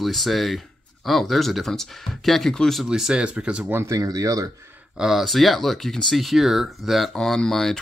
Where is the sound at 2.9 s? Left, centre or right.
Centre.